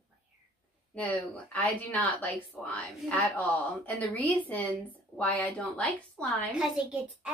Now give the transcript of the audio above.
No, I do not like slime at all. And the reasons why I don't like slime... Because it gets